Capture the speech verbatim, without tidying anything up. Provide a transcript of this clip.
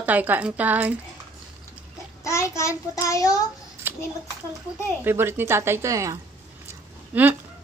Tay, kain tayo. Tay, kain po tayo. Hindi magsakan po tayo. Favorite ni tatay to eh. Mm.